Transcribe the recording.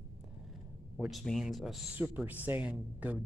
Which means a Super Saiyan.